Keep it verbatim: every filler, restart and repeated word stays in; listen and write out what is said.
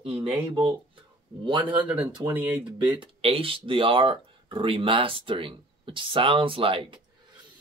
Enable one hundred twenty-eight bit H D R remastering, which sounds like